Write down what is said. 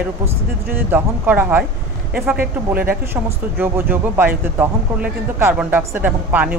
উপস্থিতিতে যদি দহন করা হয়, এ ফাঁকে একটু বলে রাখি, সমস্ত জৈব যৌগ বায়ুতে দহন করলে কিন্তু কার্বন ডাইঅক্সাইড এবং পানি।